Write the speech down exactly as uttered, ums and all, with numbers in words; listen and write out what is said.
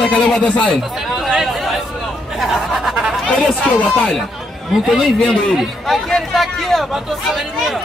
Cadê o Battousai? Cadê esse show, batalha? Não tô nem vendo ele. Aqui, ele tá aqui, ó. Battousai aqui, ó.